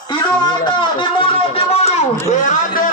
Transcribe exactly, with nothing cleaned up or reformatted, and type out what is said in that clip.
ಇದು ಆಟ ಹದಿಮೂರು ಹದಿಮೂರು.